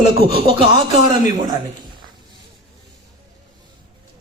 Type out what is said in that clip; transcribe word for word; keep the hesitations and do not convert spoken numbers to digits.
ఒక ఆకారం ఇవ్వడానికి.